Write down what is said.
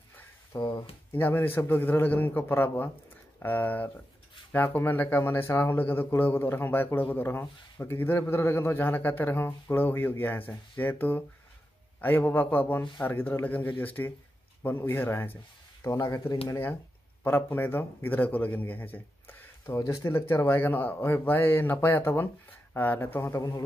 ᱛᱚ ᱤᱧᱟᱹᱜ ᱢᱮᱱ ᱦᱤᱥᱟᱹᱵ ᱫᱚ ᱜᱤᱫᱽᱨᱟᱹ ᱞᱟᱹᱜᱤᱫ ᱜᱮᱠᱚ ᱯᱚᱨᱚᱵᱚᱜᱼᱟ᱾ ᱟᱨ ᱡᱟᱦᱟᱸ ᱠᱚ ᱢᱮᱱ ᱞᱮᱠᱟ, ᱢᱟᱱᱮ ᱥᱮᱬᱟ ᱦᱚᱲ ᱞᱟᱹᱜᱤᱫ ᱫᱚ ᱠᱩᱲᱟᱹᱣ ᱜᱚᱫᱚᱜ ᱨᱮᱦᱚᱸ, ᱵᱟᱭ ᱠᱩᱲᱟᱹᱣ ᱜᱚᱫᱚᱜ ᱨᱮᱦᱚᱸ, ᱵᱟᱹᱠᱤ ᱜᱤᱫᱽᱨᱟᱹ ᱯᱤᱫᱽᱨᱟᱹ ᱞᱟᱹᱜᱤᱫ ᱫᱚ ᱡᱟᱦᱟᱸ ᱞᱮᱠᱟᱛᱮ ᱨᱮᱦᱚᱸ ᱠᱩᱲᱟᱹᱣ ᱦᱩᱭᱩᱜ ᱜᱮᱭᱟ, ᱦᱮᱸ ᱥᱮ᱾ ᱡᱮᱦᱮᱛᱩ ᱟᱭᱳ ᱵᱟᱵᱟ ᱠᱚ ᱟᱵᱚᱱ ᱟᱨ ᱜᱤᱫᱽᱨᱟᱹ ᱞᱟᱹᱜᱤᱫ ᱜᱮ ᱡᱟᱹᱥᱛᱤ ᱵᱚᱱ ᱩᱭᱦᱟᱹᱨᱟ, ᱦᱮᱸ ᱥᱮ᱾ ᱛᱚ ᱚᱱᱟ ᱠᱷᱟᱹᱛᱤᱨ ᱤᱧ ᱢᱮᱱᱮᱫᱼᱟ, ᱯᱚᱨᱚᱵᱽ ᱯᱩᱱᱟᱹᱭ ᱫᱚ ᱜᱤᱫᱽᱨᱟᱹ ᱠᱚ ᱞᱟᱹᱜᱤᱫ ᱜᱮ, ᱦᱮᱸ ᱥᱮ᱾ ᱛᱚ ᱡᱟᱹᱥᱛᱤ ᱞᱮᱠᱪᱟᱨ ᱵᱟᱭ ᱜᱟᱱᱚᱜᱼᱟ, ᱵᱟᱭ ᱱᱟᱯᱟᱭᱟ ᱛᱟᱵᱚᱱ᱾ ᱟᱨ ᱱᱤᱛᱚᱜ ᱦᱚᱸ ᱛᱟᱵᱚᱱ ᱦᱩᱲᱩ